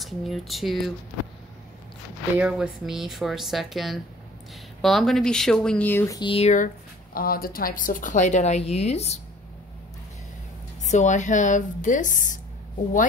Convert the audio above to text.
Asking you to bear with me for a second. Well, I'm going to be showing you here the types of clay that I use. So I have this white.